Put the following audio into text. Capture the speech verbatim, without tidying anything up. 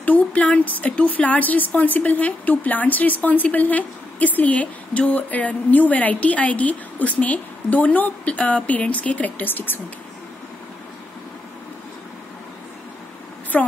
Two plants, two flowers responsible हैं, to plants responsible हैं, इसलिए जो न्यू वैरायटी आएगी उसमें दोनों पेरेंट्स के करेक्टरिस्टिक्स होंगे।